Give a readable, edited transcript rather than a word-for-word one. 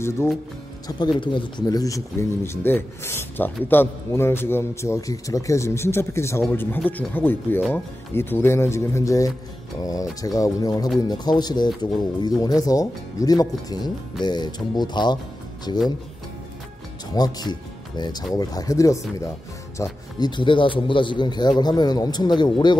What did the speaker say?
도 차파기를 통해서 구매를 해주신 고객님이신데, 자, 일단 오늘 지금 저렇게 지금 신차 패키지 작업을 좀 하고 있고요. 이 두 대는 지금 현재 제가 운영을 하고 있는 카워시랩 쪽으로 이동을 해서 유리막 코팅, 네, 전부 다 지금 정확히, 네, 작업을 다 해드렸습니다. 자, 이 두 대가 전부 다 지금 계약을 하면은 엄청나게 오래